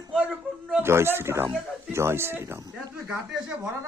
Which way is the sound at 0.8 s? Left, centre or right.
Right.